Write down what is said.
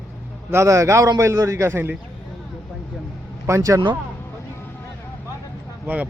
दादा, गावरान बैल जोडीची काय सांगितली? 95. बघा.